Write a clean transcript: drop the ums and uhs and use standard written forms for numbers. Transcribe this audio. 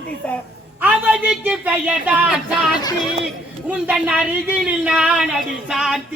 Sir. அவதிக்கு பெயர்தான் சாந்தி, உந்தன் அருகினில் நான் அடி சாந்தி.